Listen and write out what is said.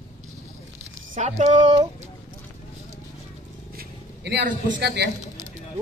Satu. Ini harus puskat ya.